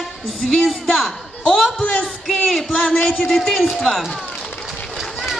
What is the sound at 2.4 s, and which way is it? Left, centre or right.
A man's voice, centre.